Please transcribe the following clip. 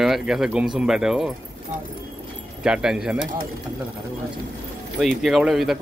कैसे गुमसुम बैठे हो, क्या टेंशन है? तो ईद के कपड़े अभी तक।